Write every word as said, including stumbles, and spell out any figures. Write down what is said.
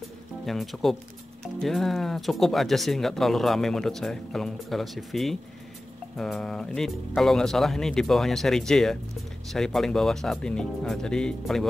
Yang cukup ya cukup aja sih, nggak terlalu rame menurut saya kalau Galaxy V. Uh, ini kalau nggak salah ini di bawahnya seri J ya, seri paling bawah saat ini. Uh, jadi paling bawah.